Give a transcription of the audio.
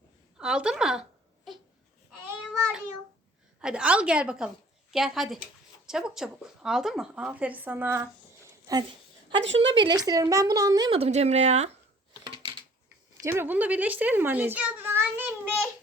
Aldın mı? Hadi al gel bakalım. Gel hadi. Çabuk çabuk. Aldın mı? Aferin sana. Hadi. Hadi şunu da birleştirelim. Ben bunu anlayamadım Cemre ya. Cemre, bunu da birleştirelim anneciğim. Annem.